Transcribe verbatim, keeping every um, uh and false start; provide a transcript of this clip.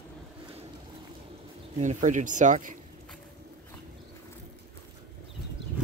And then a frigid sock.